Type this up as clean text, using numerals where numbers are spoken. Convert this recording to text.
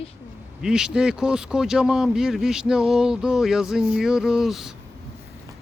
Vişne koskocaman bir vişne oldu. Yazın yiyoruz.